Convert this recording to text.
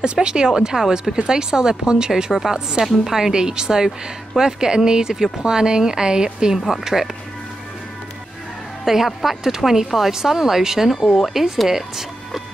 Especially Alton Towers, because they sell their ponchos for about £7 each, so worth getting these if you're planning a theme park trip. They have Factor 25 sun lotion, or is it?